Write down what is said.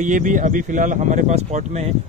ये भी अभी फिलहाल हमारे पास पॉट में है।